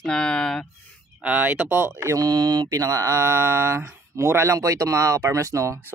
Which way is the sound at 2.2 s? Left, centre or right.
Right.